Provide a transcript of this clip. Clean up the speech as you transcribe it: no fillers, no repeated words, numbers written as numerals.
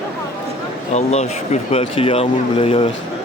Allah şükür belki yağmur bile yağar.